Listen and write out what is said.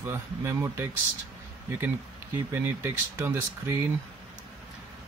Memo text. You can keep any text on the screen.